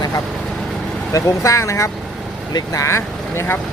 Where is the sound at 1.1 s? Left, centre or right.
Left.